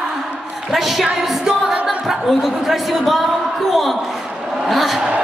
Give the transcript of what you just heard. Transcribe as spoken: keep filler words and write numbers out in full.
Прощаюсь с городом. Про... Ой, какой красивый балкон. А.